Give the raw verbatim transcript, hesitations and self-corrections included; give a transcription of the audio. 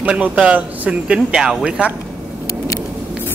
Minh Motor xin kính chào quý khách.